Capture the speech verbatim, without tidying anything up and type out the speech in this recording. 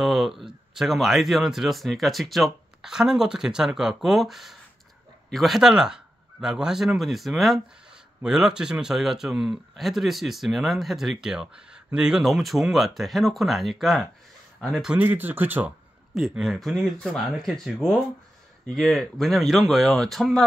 제가 뭐 아이디어는 드렸으니까 직접 하는 것도 괜찮을 것 같고, 이거 해달라 라고 하시는 분 있으면 뭐 연락 주시면 저희가 좀 해드릴 수 있으면은 해드릴게요. 근데 이건 너무 좋은 것 같아. 해놓고 나니까 안에 분위기도, 그쵸? 예. 예, 분위기도 좀 아늑해지고, 이게 왜냐면 이런 거예요. 천막.